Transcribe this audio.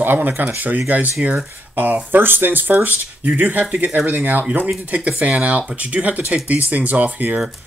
I want to kind of show you guys here. First things first, you do have to get everything out. You don't need to take the fan out, but you do have to take these things off here.